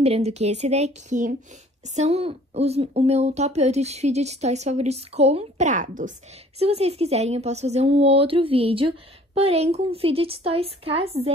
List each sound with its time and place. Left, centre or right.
0.0 s speech: right